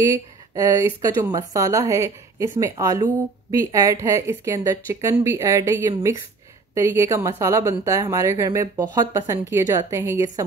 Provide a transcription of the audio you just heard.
ये इसका जो मसाला है इसमें आलू भी ऐड है, इसके अंदर चिकन भी ऐड है। ये मिक्स तरीके का मसाला बनता है हमारे घर में, बहुत पसंद किए जाते हैं ये।